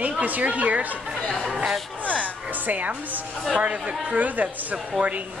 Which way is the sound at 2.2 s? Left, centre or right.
Right.